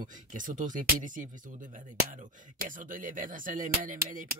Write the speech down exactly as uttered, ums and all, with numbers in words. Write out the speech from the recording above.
Qu'est-ce que c'est fait des. Qu'est-ce que les.